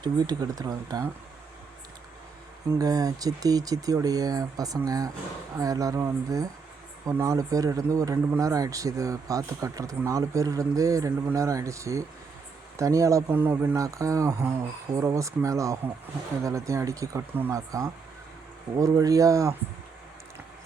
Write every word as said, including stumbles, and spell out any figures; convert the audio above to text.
வீட்டுக்கு எடுத்துகிட்டு வந்துட்டேன். இங்கே சித்தி, சித்தியோடைய பசங்க எல்லோரும் வந்து ஒரு நாலு பேர் இருந்து ஒரு ரெண்டு மணி நேரம் ஆயிடுச்சு இதை பார்த்து கட்டுறதுக்கு. நாலு பேர் இருந்து ரெண்டு மணி நேரம் ஆயிடுச்சு. தனியாளாக பண்ணோம் அப்படின்னாக்கா ஃபோர் ஹவர்ஸ்க்கு மேலே ஆகும் இது எல்லாத்தையும் அடுக்கி கட்டணுன்னாக்கா. ஒரு வழியாக.